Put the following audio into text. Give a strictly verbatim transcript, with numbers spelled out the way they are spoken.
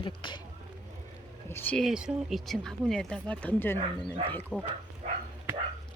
이렇게 씨에서 이 층 화분에다가 던져 놓으면 되고.